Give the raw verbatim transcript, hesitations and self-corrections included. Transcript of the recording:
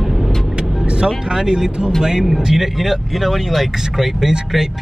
So tiny little vein. You know, you know, you know when you like scrape, when you scrape.